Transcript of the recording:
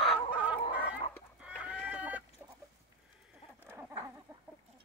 (no speech)